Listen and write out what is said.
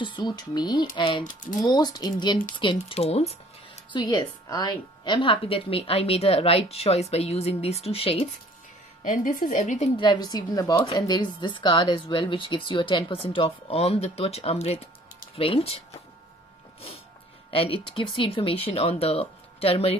To suit me and most Indian skin tones. So yes, I am happy that I made a right choice by using these two shades. And this is everything that I've received in the box, and there is this card as well, which gives you a 10% off on the Twach Amrit range, and it gives you information on the turmeric.